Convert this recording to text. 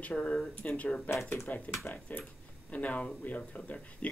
Enter, enter, backtick, backtick, backtick. And now we have code there. You